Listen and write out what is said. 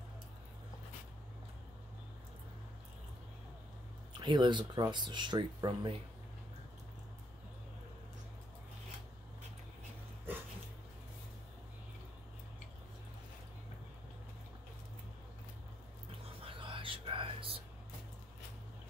He lives across the street from me. Oh my gosh, you guys.